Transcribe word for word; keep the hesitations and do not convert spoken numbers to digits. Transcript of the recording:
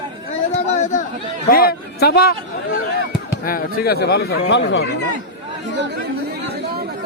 দে, চাপা। হ্যাঁ, ঠিক আছে, ভালো শট, ভালো শট।